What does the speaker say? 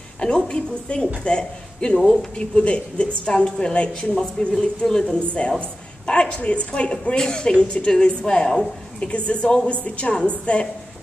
I know people think that, you know, people that stand for election must be really full of themselves, but actually it's quite a brave thing to do as well, because there's always the chance that